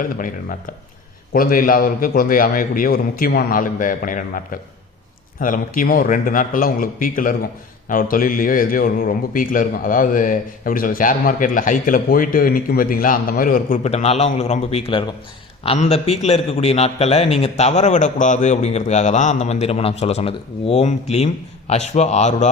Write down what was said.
இந்த 12 நாட்கள். குழந்தை இல்லாதவருக்கு குழந்தை அமையக்கூடிய ஒரு முக்கியமான நாள் இந்த 12 நாட்கள். அதில் முக்கியமாக ஒரு 2 நாட்கள்லாம் உங்களுக்கு பீக்கில் இருக்கும். ஒரு தொழிலையோ எதுலையோ ஒரு ரொம்ப பீக்கில் இருக்கும். அதாவது எப்படி சொல்ல, ஷேர் மார்க்கெட்டில் ஹைக்கில் போயிட்டு நிற்கும் பார்த்தீங்களா, அந்த மாதிரி ஒரு குறிப்பிட்ட நாள்லாம் உங்களுக்கு ரொம்ப பீக்கில் இருக்கும். அந்த பீக்கில் இருக்கக்கூடிய நாட்களை நீங்கள் தவற விடக்கூடாது அப்படிங்கிறதுக்காக தான் அந்த மந்திரமை நான் சொல்ல சொன்னது. ஓம் க்ளீம் அஸ்வ ஆருடா.